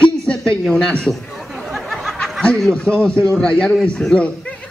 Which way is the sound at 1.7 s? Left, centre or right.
Centre.